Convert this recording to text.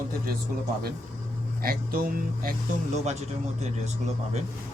মধ্যে ড্রেসগুলো পাবেন, একদম একদম লো বাজেটের মধ্যে ড্রেসগুলো পাবেন।